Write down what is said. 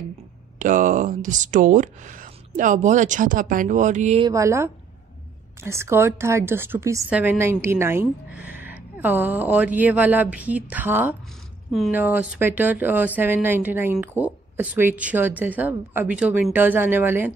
The store. बहुत अच्छा था पैंट। और ये वाला स्कर्ट था जस्ट ₹799। और ये वाला भी था स्वेटर 799 को, स्वेट शर्ट जैसा। अभी जो विंटर्स आने वाले हैं।